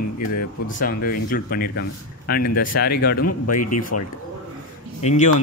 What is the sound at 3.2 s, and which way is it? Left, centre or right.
Speech, left.